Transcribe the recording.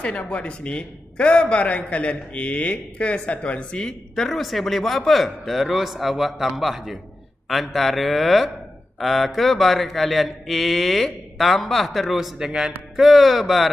Saya nak buat di sini, kebarangkalian A kesatuan C, terus saya boleh buat apa? Terus awak tambah je. Antara kebarangkalian A tambah terus dengan kebarangkalian.